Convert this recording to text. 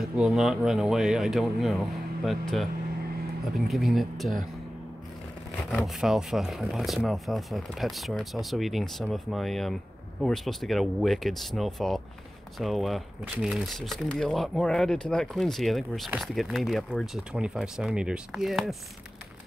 It will not run away, I don't know, but I've been giving it alfalfa. I bought some alfalfa at the pet store. It's also eating some of my, oh, we're supposed to get a wicked snowfall, so which means there's going to be a lot more added to that quinzhee. I think we're supposed to get maybe upwards of 25 centimeters. Yes!